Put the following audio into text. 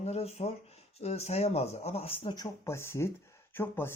Onlara sor, sayamazlar. Ama aslında çok basit, çok basit.